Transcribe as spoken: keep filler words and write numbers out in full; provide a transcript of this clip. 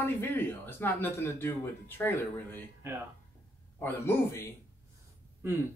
Funny video. It's not nothing to do with the trailer, really. Yeah. Or the movie. Hmm.